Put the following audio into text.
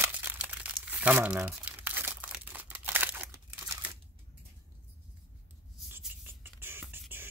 Come on now.